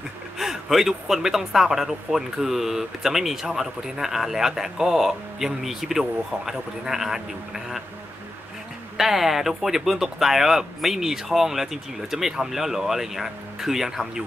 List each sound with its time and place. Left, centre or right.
0.4 s speech: centre
8.9 s speech: centre